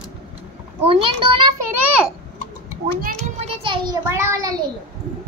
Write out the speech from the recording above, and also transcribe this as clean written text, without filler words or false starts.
Onion दो ना फिर, ओनियन ही मुझे चाहिए, बड़ा वाला ले लो।